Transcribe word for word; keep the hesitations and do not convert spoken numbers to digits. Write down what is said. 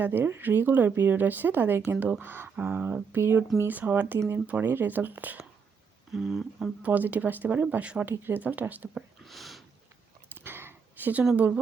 যাদের regular period আছে তাদের কিন্তু পিরিয়ড মিস হওয়ার তিন দিন পরে রেজাল্ট পজিটিভ আসতে পারে বা সঠিক রেজাল্ট আসতে পারে। সেজন্য বলবো।